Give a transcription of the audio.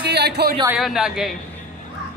I told you I earned that game.